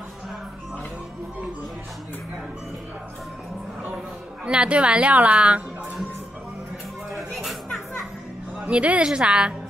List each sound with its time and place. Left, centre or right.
4.5 s a woman's voice: centre
7.1 s a sound: centre
8.6 s a woman's voice: centre